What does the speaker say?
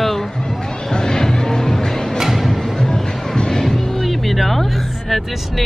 Goedemiddag. Het is nu